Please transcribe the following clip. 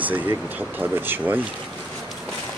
زي هيك بتحطها بعد شوي.